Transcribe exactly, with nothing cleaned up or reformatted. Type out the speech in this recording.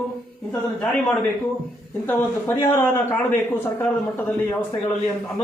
ಇಂಥದನ್ನು ಜಾರಿ ಮಾಡಬೇಕು, ಇಂಥ ಒಂದು ಪರಿಹಾರನ ಕಾಣಬೇಕು ಸರ್ಕಾರದ ಮಟ್ಟದಲ್ಲಿ, ವ್ಯವಸ್ಥೆಗಳಲ್ಲಿ ಅಂತ ಅನ್ನೋ.